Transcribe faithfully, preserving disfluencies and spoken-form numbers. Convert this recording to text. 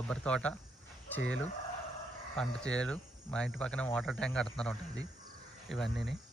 కొబ్బరి తోట, చేలు, పంట చేలు. మా ఇంటి పక్కన వాటర్ ట్యాంక్ కడుతున్నారు ఉంటుంది. ఇవన్నీ.